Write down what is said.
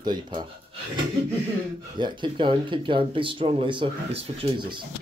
Deeper. Yeah, keep going, keep going. Be strong, Lisa. It's for Jesus.